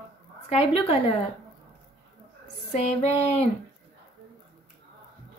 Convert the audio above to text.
Sky blue color. 7.